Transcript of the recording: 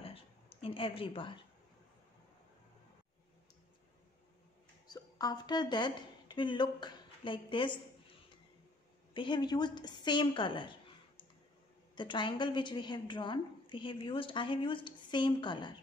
In every bar. So after that it will look like this. We have used same color. The triangle which we have drawn, I have used same color.